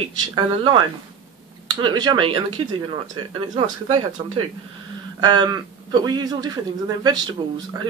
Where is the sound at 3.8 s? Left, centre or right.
Centre.